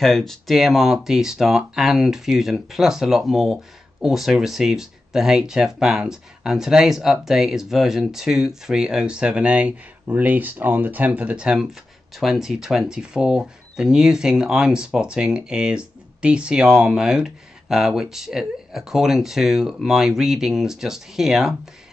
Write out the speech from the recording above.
Codes DMR, D-Star and Fusion, plus a lot more, also receives the HF bands. And today's update is version 2307A, released on the 10th of the 10th, 2024. The new thing that I'm spotting is DCR mode, which according to my readings just here,